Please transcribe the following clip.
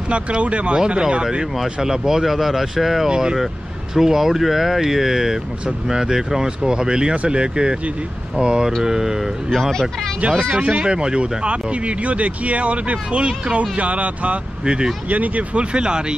इतना क्राउड है, बहुत क्राउड है जी माशाल्लाह, बहुत ज़्यादा रश है। और थ्रू आउट जो है ये मकसद मैं देख रहा हूँ इसको हवेलियाँ से लेके और यहाँ तक हर स्टेशन पे मौजूद हैं। आपकी वीडियो देखी है और उसमें फुल क्राउड जा रहा था। जी जी, यानी कि फुल फिल आ रही।